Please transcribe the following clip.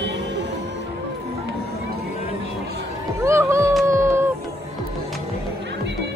Woohoo!